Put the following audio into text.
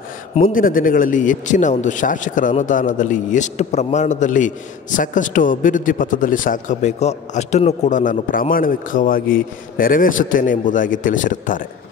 ಮುಂದಿನ ದಿನಗಳಲ್ಲಿ ಹೆಚ್ಚಿನ ಒಂದು ಶಾಸಕರ ಅನುದಾನದಲ್ಲಿ ಎಷ್ಟು ಪ್ರಮಾಣದಲ್ಲಿ ಸಾಕಷ್ಟು ಅಭಿವೃದ್ಧಿ ಪಥದಲ್ಲಿ ಸಾಕಬೇಕೋ ಅಷ್ಟನ್ನು ಕೂಡ ನಾನು ಪ್ರಾಮಾಣಿಕವಾಗಿ ನೆರವೇರಿಸುತ್ತೇನೆ ಎಂಬುದಾಗಿ ತಿಳಿಸಿರುತ್ತಾರೆ.